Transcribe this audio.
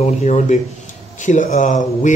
Down here would be